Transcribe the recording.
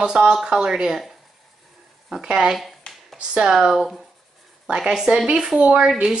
Almost all colored in. Okay, so like I said before, do